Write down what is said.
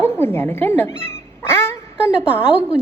കുഞ്ഞാണ് കണ്ടോ? ആ കണ്ടോ, പാവം കുഞ്ഞ്.